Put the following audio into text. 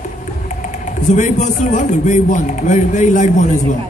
It's a very personal one, but very, very light one as well.